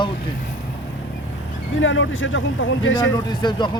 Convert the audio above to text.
উচিত। বিনা নোটিশে যখন তখন বিনা নোটিশে যখন।